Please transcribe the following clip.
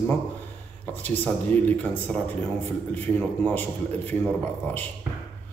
الاقتصادية اللي كانت صرات لهم في 2012 وفي 2014.